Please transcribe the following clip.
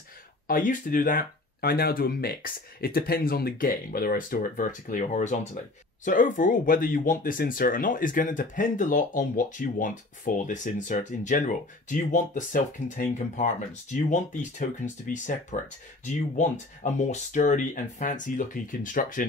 I used to do that. I now do a mix. It depends on the game, whether I store it vertically or horizontally. So overall, whether you want this insert or not is going to depend a lot on what you want for this insert in general. Do you want the self-contained compartments? Do you want these tokens to be separate? Do you want a more sturdy and fancy looking construction?